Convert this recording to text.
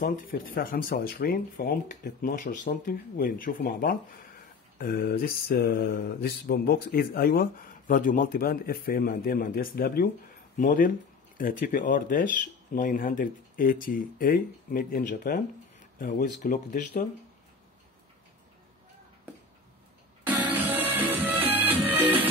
سم في ارتفاع 25 في عمق 12 سم، ونشوفه مع بعض. This boom box is Aiwa radio multiband FM and AM and SW model TPR-980A made in Japan with clock digital.